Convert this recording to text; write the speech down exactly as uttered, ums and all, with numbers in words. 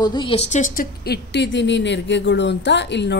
ಎಷ್ಟೆಷ್ಟು ಇಟ್ಟಿದ್ದೀನಿ ನೆರಿಗೆಗಳು ಅಂತ ಇಲ್ಲಿ.